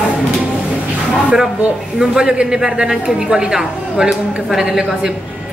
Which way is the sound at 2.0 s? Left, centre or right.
Centre.